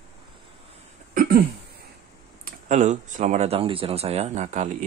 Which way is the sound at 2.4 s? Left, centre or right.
Right.